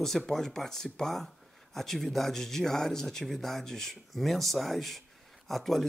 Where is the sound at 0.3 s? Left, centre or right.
Centre.